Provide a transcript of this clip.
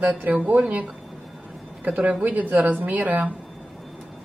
Треугольник, который выйдет за размеры.